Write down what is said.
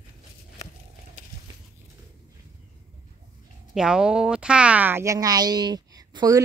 เดี๋ยวถ้ายังไง ฟื้น